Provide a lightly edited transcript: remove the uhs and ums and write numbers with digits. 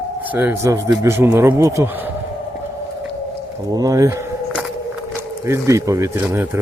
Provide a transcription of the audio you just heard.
Все, як завжди, біжу на роботу. Лунає відбій повітряної тривоги.